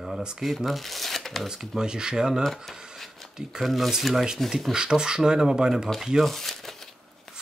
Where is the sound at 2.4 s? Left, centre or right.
Centre.